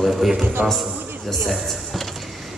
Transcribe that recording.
Боєприпасом для серця.